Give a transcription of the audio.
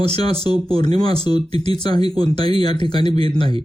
अमावस्या असो, पौर्णिमा असो, तिथीचाही कोणताही या ठिकाणी भेद नाही.